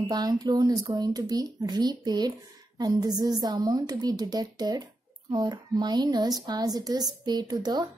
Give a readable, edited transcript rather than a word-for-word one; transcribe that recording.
Bank loan is going to be repaid, and this is the amount to be deducted or minus as it is paid to the